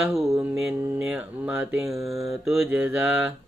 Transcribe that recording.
من نعمة تجزى.